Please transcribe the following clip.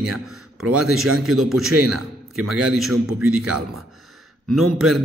Provateci anche dopo cena, che magari c'è un po' più di calma. Non perdete.